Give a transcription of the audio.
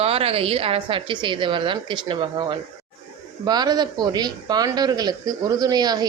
துவாரகையில் அரசாட்சி செய்தவர்தான் கிருஷ்ண பகவான். பாரத போரில் பாண்டவர்களுக்கு உறுதுணையாக